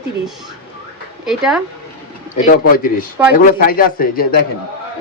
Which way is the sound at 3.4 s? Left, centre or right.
Left.